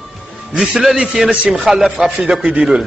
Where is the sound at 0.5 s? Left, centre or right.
Centre.